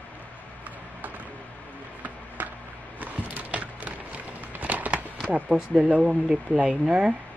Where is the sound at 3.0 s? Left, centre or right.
Right.